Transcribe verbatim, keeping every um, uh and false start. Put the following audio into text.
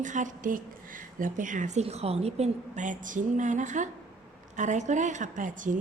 ค่ะเด็กๆแล้วไปหาสิ่งของที่เป็น แปด ชิ้นมานะคะ อะไรก็ได้ค่ะ แปด ชิ้น